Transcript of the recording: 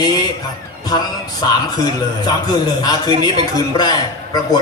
นี้ทั้ง 3 คืนเลย 3 คืนเลย คืนนี้เป็นคืนแรกประกวด